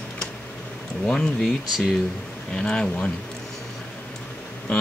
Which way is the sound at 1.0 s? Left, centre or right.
Centre.